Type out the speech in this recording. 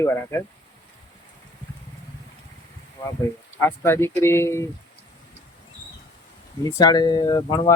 રાખે. વાહ ભાઈ વાહ. આસ્થા દીકરી નિશાળે ભણવા.